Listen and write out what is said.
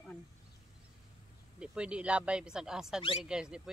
Di pwede ilabay bisag asa diri, guys. Di pwede.